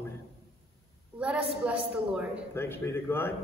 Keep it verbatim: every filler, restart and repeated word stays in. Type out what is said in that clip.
Let us bless the Lord. Thanks be to God.